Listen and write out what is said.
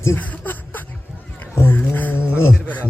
Allah.